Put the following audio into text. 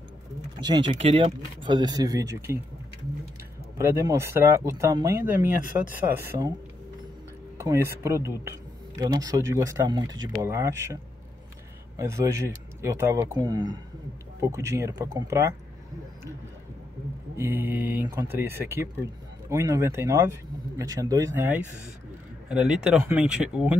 Gente, eu queria fazer esse vídeo aqui para demonstrar o tamanho da minha satisfação com esse produto. Eu não sou de gostar muito de bolacha, mas hoje eu tava com pouco dinheiro para comprar e encontrei esse aqui por R$ 1,99. Eu tinha R$ 2, era literalmente o único.